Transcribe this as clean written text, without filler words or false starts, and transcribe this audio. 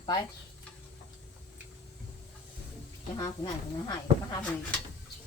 ไป จะหาผู้นั้นผู้นั้นให้มาหาผู้นี้